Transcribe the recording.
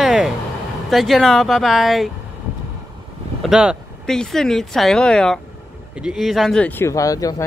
再见喽，拜拜。我的迪士尼彩绘哦，以及134758693。